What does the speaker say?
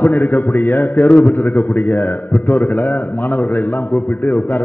பண்ணிருக்கக்கூடிய தேர்வு பெற்றிருக்கக்கூடிய பெற்றோர்களை மாணவர்களை எல்லாம் கூப்பிட்டு உட்கார.